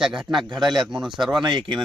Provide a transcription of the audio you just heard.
घटना घडाल्यात म्हणून सर्वांना एक.